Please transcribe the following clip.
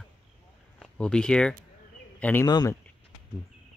We'll be here any moment.